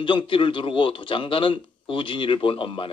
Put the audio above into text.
검정띠를 두르고 도장 가는 우진이를 본 엄마는.